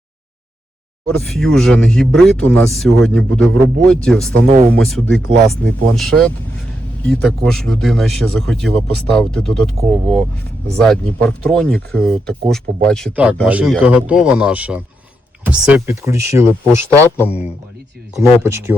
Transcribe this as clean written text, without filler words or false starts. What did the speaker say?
Ford Fusion гібрид у нас сьогодні буде в роботі. Встановимо сюди класний планшет. І також людина ще захотіла поставити додатково задній парктронік, також побачити. Так, машинка готова наша. Все підключили по штатному. Кнопочки.